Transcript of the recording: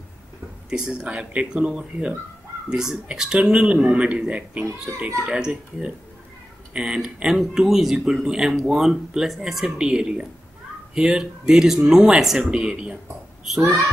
This is I have taken over here. This is external moment is acting, so take it as a here. And M2 is equal to M1 plus SFD area. Here there is no SFD area, so